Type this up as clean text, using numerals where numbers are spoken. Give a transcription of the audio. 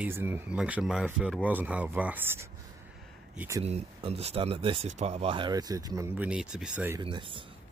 Amazing Lancashire Minefield was and how vast, you can understand that this is part of our heritage and we need to be saving this.